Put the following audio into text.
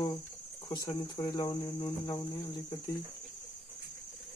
खुर्सानी थोरै लाउने, नुन लाउने अलिकति।